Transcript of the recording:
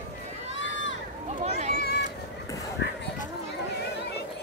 我幫你。